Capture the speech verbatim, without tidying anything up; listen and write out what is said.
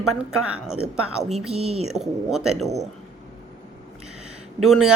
บ้านกลางหรือเปล่าพี่ๆโอ้โหแต่ดู ดูเนื้อ